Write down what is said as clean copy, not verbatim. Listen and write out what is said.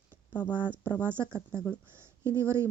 ಪ್ರವಾಸ ಕಥನಗಳು. ಇನ್ನು ಇವರ.